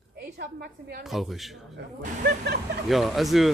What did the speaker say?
Traurig. Ja, also.